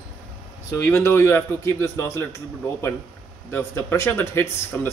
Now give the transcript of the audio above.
So even though you have to keep this nozzle a little bit open, the pressure that hits from the